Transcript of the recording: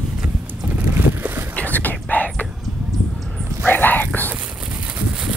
Just get back, relax.